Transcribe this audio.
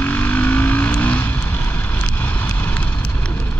(no speech)